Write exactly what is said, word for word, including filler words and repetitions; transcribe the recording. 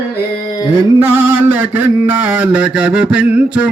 ఎన్నాళ్ళకెన్నాళ్ళ కగుపించు.